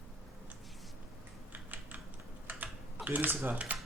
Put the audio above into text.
Biri sıkar.